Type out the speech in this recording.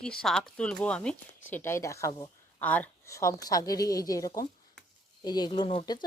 কি শাক তুলবো আমি সেটাই দেখাবো। আর সব শাকেরই এই যে এরকম, এই যে এগুলো নোটে তো।